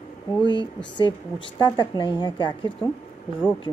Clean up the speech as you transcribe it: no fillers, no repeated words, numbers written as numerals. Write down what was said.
कोई उससे पूछता तक नहीं है कि आखिर तुम रो क्यों।